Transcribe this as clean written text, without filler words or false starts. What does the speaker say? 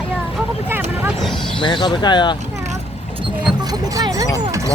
อย่าเข้าไปใกล้มันนะครับ ไม่ให้เข้าไปใกล้เหรอ ใช่ครับอย่าเข้าไปใกล้นะ อ่ะ